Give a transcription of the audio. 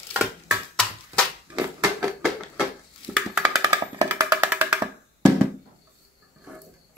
(no speech)